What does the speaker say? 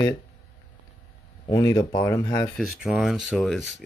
Only the bottom half is drawn, so it's